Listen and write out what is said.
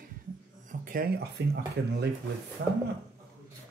Okay, I think I can live with that.